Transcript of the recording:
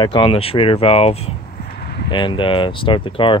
Back on the Schrader valve and start the car.